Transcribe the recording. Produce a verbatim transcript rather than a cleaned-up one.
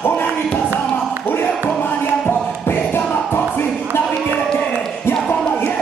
Unanitazama ulioko mahali hapa, piga makofi na vigelegele ya kwamba.